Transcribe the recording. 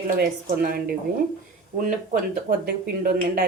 ఇట్లా వేసుకుందామండి. ఇవి ఉన్న కొద్దిగా పిండి ఉందండి.